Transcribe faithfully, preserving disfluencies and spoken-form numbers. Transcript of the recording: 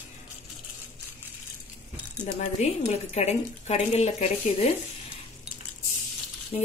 இந்த மாதிரி உங்களுக்கு கடை கடைகளில் கிடைக்கிது. நீங்கள்.